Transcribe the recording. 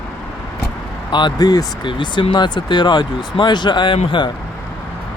А диски, 18 радіус, майже АМГ.